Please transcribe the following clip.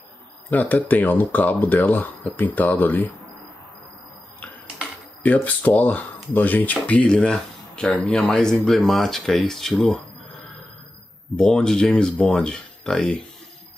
Até tem, ó, no cabo dela, é pintado ali. E a pistola do Agente Peele, né? Que é a arminha mais emblemática aí, estilo Bond, James Bond. Tá aí.